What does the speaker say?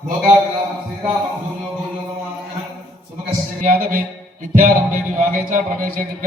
లోకాభిరామం శ్రీరామం భూయో భూయో నమామ్యహం. సుముఖస్య యాదవే విద్యారంభే వివాహే చ ప్రవేశే.